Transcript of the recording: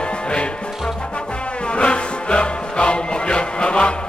Greep. Rustig, kalm op je gemak.